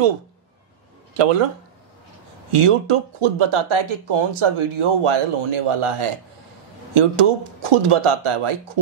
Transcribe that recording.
क्या बोल रहा हूँ? यूट्यूब खुद बताता है कि कौन सा वीडियो वायरल होने वाला है। यूट्यूब खुद बताता है भाई, खुद।